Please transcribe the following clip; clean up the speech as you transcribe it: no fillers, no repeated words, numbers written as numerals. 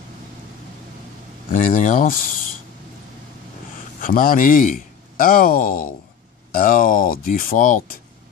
Anything else? Come on, E. L. L. Default.